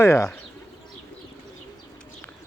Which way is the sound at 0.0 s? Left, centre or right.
Left.